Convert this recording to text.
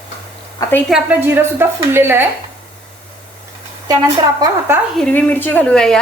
आता इथे आपलं जिरंसुद्धा फुललेलं आहे. त्यानंतर आपण आता हिरवी मिरची घालूया.